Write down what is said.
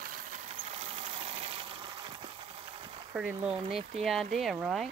Pretty little nifty idea, right?